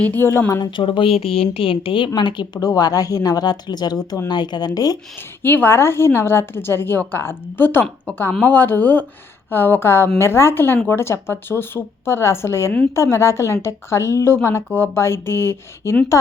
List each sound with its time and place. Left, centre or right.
0.0 s a woman's voice: left
0.3 s a woman's voice: left
0.6 s a woman's voice: left
2.6 s speech: left
5.4 s a woman's voice: left